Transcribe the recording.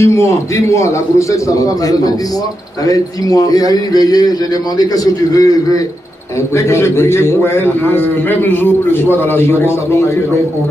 Mois. 10 mois, la grossesse de sa femme, elle avait 10 mois. Ça avait 10 mois. Et à une veillée, j'ai demandé qu'est-ce que tu veux. Dès que j'ai prié pour elle, le même jour, le soir dans la soirée, sa femme a eu un enfant.